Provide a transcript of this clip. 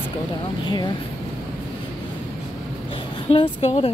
Let's go down here. Let's go down.